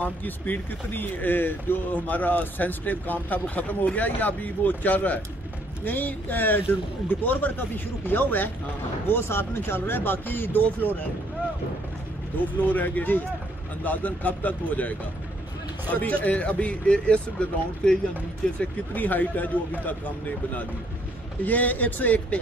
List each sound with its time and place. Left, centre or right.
0.0 s speech: left
9.1 s speech: left
12.6 s speech: left; by 18.0 s centre
18.9 s speech: left